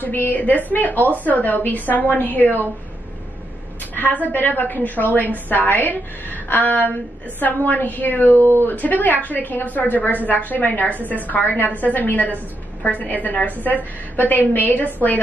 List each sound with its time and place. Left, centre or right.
0.0 s a woman's voice: left
3.9 s a woman's voice: left
8.4 s speech: right
8.6 s a woman's voice: left